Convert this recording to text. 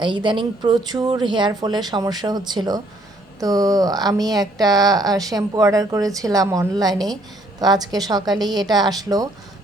ইদানিং প্রচুর হেয়ার ফলের সমস্যা হচ্ছিল, তো আমি একটা শ্যাম্পু অর্ডার করেছিলাম অনলাইনে। তো আজকে সকালেই এটা আসলো।